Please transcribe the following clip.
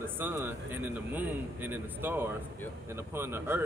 The sun and in the moon and in the stars, and upon the earth.